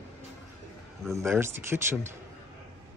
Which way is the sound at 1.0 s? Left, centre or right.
Centre.